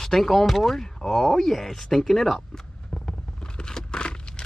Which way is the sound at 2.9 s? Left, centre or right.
Left.